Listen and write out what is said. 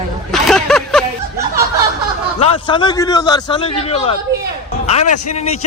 Lan sana gülüyorlar, sana gülüyorlar. Anasının.